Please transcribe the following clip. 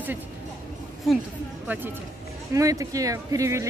Фунтов платите. Мы такие перевели.